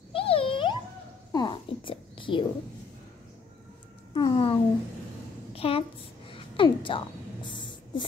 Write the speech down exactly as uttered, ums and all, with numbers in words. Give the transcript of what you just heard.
Oh, it's so cute. Oh, cats and dogs. This